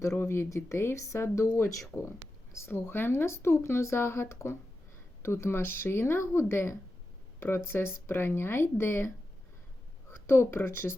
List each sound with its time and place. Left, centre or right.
0.2 s a woman's voice: left
1.9 s speech: centre
2.5 s a woman's voice: left
10.2 s a woman's voice: left